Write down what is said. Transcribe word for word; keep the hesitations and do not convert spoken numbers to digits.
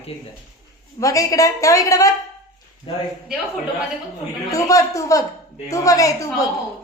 बघ इकडं, तेव्हा इकडे बघ. देवा, फोटो मध्ये बघ, फोटो. तू बघ, तू बघ, तू बघ आहे, तू बघ. हो.